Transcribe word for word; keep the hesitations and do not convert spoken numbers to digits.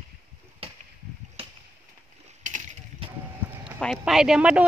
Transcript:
ไปไปเดี๋ยวมาดู